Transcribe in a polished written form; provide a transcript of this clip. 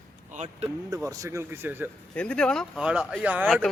2 വർഷങ്ങൾക്ക് ശേഷം. എന്തിന്റെ വേണം? ആട, ഈ ആട്.